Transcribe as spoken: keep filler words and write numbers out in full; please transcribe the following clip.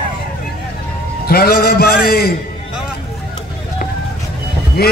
ಕಳೆದ ಬಾರಿ.